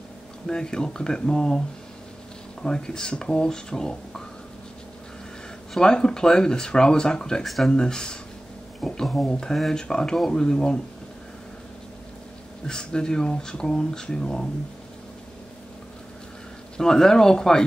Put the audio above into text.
Make it look a bit more like it's supposed to look. So I could play with this for hours. I could extend this up the whole page, but I don't really want this video to go on too long. And like, they're all quite